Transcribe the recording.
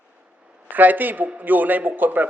ใครที่อยู่ในบุคคลประ